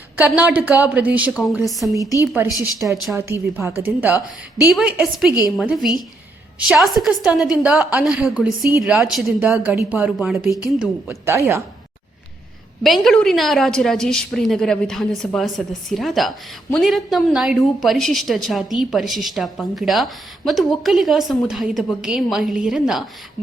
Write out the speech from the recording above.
ಕರ್ನಾಟಕ ಪ್ರದೇಶ ಕಾಂಗ್ರೆಸ್ ಸಮಿತಿ ಪರಿಶಿಷ್ಟ ಜಾತಿ ವಿಭಾಗದಿಂದ ಡಿವೈಎಸ್ಪಿಗೆ ಮನವಿ. ಶಾಸಕ ಸ್ಥಾನದಿಂದ ಅನರ್ಹಗೊಳಿಸಿ ರಾಜ್ಯದಿಂದ ಗಡಿಪಾರು ಮಾಡಬೇಕೆಂದು ಒತ್ತಾಯ. ಬೆಂಗಳೂರಿನ ರಾಜರಾಜೇಶ್ವರಿ ನಗರ ವಿಧಾನಸಭಾ ಸದಸ್ಯರಾದ ಮುನಿರತ್ನಂ ನಾಯ್ಡು ಪರಿಶಿಷ್ಟ ಜಾತಿ, ಪರಿಶಿಷ್ಟ ಪಂಗಡ ಮತ್ತು ಒಕ್ಕಲಿಗ ಸಮುದಾಯದ ಬಗ್ಗೆ ಮಹಿಳೆಯರನ್ನ.